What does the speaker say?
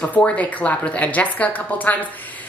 Before they collabed with Angesca a couple times.